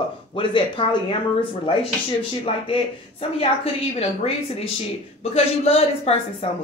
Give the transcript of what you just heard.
what is that, polyamorous relationship, shit like that. Some of y'all could have even agreed to this shit because you love this person so much.